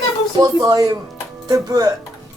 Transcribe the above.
Спасаємо тебе.